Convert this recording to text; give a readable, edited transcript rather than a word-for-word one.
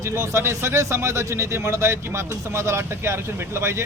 भाऊ साठे, सगळे समाजाचे नेते म्हणत आहेत की मातंग समाजाला 8% आरक्षण भेटलं पाहिजे.